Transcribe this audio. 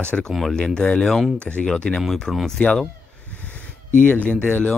A ser como el diente de león, que sí que lo tiene muy pronunciado. Y el diente de león.